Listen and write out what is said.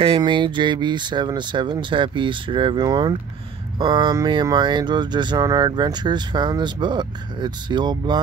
Hey, me, JB 7 of 7s. Happy Easter to everyone. Me and my angels just on our adventures found this book. It's The Old Blind.